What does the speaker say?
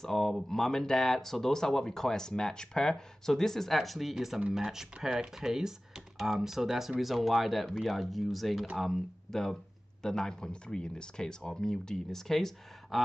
Or mom and dad. So those are what we call as match pair. So this is actually is a match pair case. So that's the reason why that we are using the 9.3 in this case, or MUD in this case.